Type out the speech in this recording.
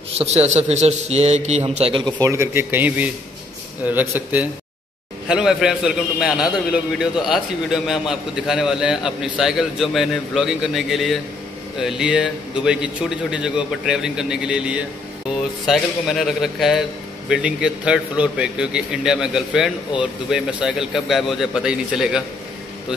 सबसे अच्छा फीचर्स ये है कि हम साइकिल को फोल्ड करके कहीं भी रख सकते हैं। Hello my friends, welcome to my another vlog video. तो आज की वीडियो में हम आपको दिखाने वाले हैं अपनी साइकिल जो मैंने व्लॉगिंग करने के लिए ली है, दुबई की छोटी छोटी जगहों पर ट्रैवलिंग करने के लिए ली है। तो साइकिल को मैंने रख रखा है बिल्डिंग के थर्ड फ्लोर पे, क्योंकि इंडिया में गर्लफ्रेंड और दुबई में साइकिल कब गायब हो जाए पता ही नहीं चलेगा। तो